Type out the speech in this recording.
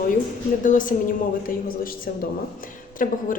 Не вдалося мені вмовити його залишитися вдома. Треба говорити.